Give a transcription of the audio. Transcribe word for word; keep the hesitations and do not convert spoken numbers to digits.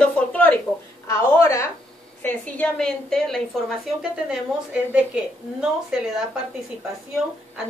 Folclórico. Ahora, sencillamente, la información que tenemos es de que no se le da participación a